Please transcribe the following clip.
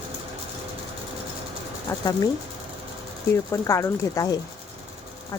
आता मी तीळ पण काढून घेत आहे.